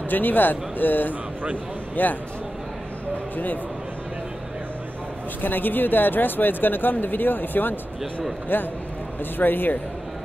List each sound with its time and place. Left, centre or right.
0.1 s speech: left
5.4 s speech: left
9.4 s speech: left